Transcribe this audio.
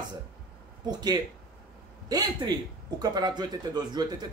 Porque entre o campeonato de 82 e de 83,